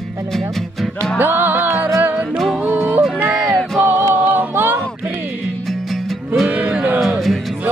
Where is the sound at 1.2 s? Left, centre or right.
Right.